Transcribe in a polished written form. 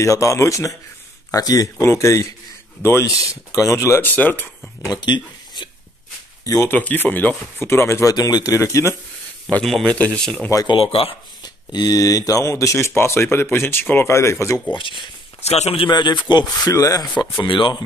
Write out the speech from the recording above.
Já tá à noite, né? Aqui coloquei dois canhão de LED, certo? Um aqui e outro aqui, família, ó. Futuramente vai ter um letreiro aqui, né? Mas no momento a gente não vai colocar. E então eu deixei o espaço aí para depois a gente colocar ele aí, fazer o corte. Esse caixão de média aí ficou filé, família, ó.